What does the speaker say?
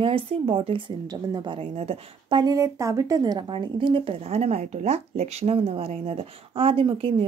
Nursing ബോട്ടിൽ syndrome എന്ന് പറയുന്നത്. പല്ലിലെ തവിട്ട് നിറമാണ് ഇതിൻ്റെ പ്രധാനമായിട്ടുള്ള ലക്ഷണം എന്ന് പറയുന്നത്. ആദ്യമൊക്കെ.